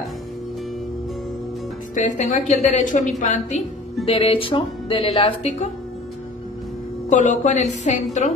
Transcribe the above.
Entonces tengo aquí el derecho de mi panty, derecho del elástico. Coloco en el centro.